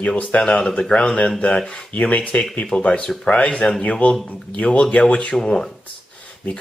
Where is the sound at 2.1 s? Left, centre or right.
Left.